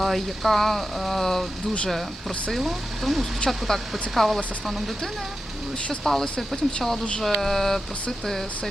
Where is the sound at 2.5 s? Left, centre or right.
Centre.